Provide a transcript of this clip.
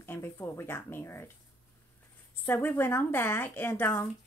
and before we got married. So we went on back, and